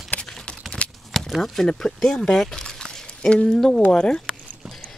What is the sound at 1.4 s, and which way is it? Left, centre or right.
Speech, centre.